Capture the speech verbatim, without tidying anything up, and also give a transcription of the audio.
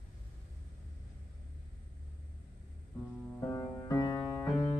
(no speech)